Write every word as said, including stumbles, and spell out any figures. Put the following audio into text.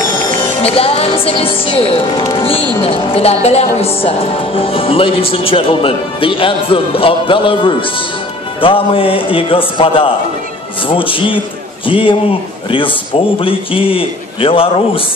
Mesdames et messieurs, l'hymne de la Belarus. Ladies and gentlemen, the anthem of Belarus. Дамы и господа, звучит гимн Республики Беларусь.